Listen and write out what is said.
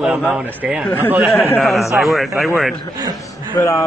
They were mowing us down. No, they weren't. They weren't. But.